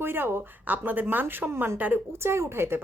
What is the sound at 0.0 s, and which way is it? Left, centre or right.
A woman's voice, right.